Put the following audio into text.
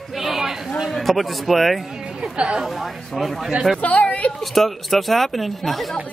Public display. Sorry. Stuff's happening. No.